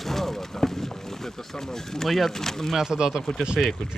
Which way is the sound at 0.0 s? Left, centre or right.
Centre.